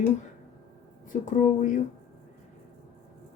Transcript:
Цукровою.